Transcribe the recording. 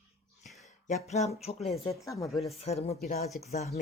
Yaprağım çok lezzetli ama böyle sarımı birazcık zahmet.